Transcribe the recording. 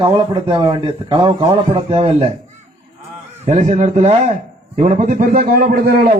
கவலைப்பட தேவையில்லை. எலெக்ஷன் நேரத்துல இவனை பத்தி பெருசா கவலைப்பட தேவையில்லை.